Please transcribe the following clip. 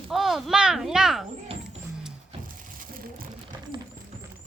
5만 원.